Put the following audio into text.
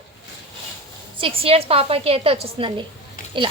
6 years పాపకి అయితే వచ్చేస్తుందండి ఇలా.